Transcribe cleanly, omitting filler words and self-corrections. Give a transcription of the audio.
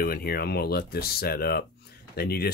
Doing here, I'm going to let this set up. Then you just